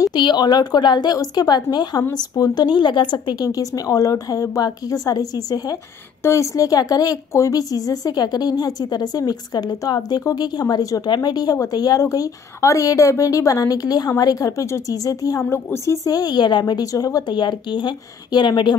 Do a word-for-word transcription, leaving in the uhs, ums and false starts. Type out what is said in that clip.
तो ये all out को डाल दे। उसके बाद में हम स्पून तो नहीं लगा सकते क्योंकि इसमें ऑल आउट है, बाकी के सारी चीज़ें हैं, तो इसलिए क्या करें, एक कोई भी चीज़ें से क्या करें, इन्हें अच्छी तरह से मिक्स कर ले। तो आप देखोगे कि हमारी जो रेमेडी है वो तैयार हो गई। और ये रेमेडी बनाने के लिए हमारे घर पे जो चीज़ें थी हम लोग उसी से ये रेमेडी जो है वो तैयार किए हैं। ये रेमेडी।